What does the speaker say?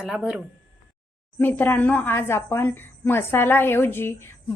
भरून. मित्रांनो, आज आपण मसालाऐवजी.